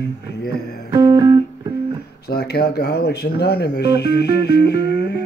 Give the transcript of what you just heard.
Yeah. It's like Alcoholics Anonymous.